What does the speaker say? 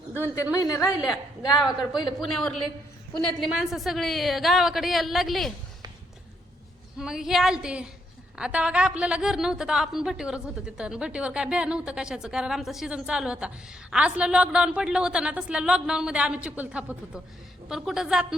2-3 महिने राहिल्या गावाकडे. पहिले पुण्यातली माणसं सगळी गावाकडे यायला लागले. मग हे आलते. आता बघा, आपल्याला घर नव्हतं तर आपण भट्टीवरच होतो तिथं. आणि भट्टीवर काय भ्या नव्हतं कशाचं, कारण आमचा सीझन चालू होता. असलं लॉकडाऊन पडलं होतं ना, तसल्या लॉकडाऊनमध्ये आम्ही चिकुल थापत होतो, पण कुठं जात.